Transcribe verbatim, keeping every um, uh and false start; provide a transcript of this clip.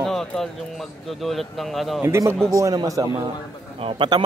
Ano, tol, yung magdudulot ng ano. Hindi magbubunga ng masama. Oh, patama.